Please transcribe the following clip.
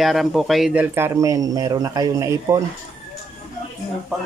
Bayaran po kay Del Carmen, meron na kayong naipon? Yung pang.